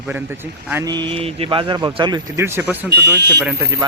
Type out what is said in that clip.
पर्यंतची. आणि जे बाजारभाव चालू आहे ते 150पासून तर 200 पर्यंतची.